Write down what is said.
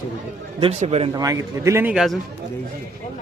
150 पर्यंत मागितले. दिले नाही का अजून?